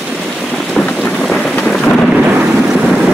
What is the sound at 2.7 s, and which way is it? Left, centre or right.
Boat, centre.